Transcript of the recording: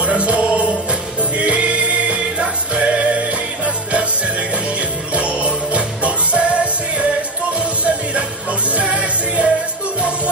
Corazón y las reinas te hacen alegría y fulgor. No sé si es tu dulce mirar, no sé si es tu forma.